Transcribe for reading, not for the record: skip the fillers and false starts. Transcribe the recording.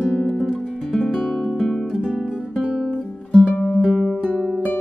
(no speech)